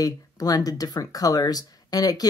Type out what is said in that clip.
Blended different colors, and it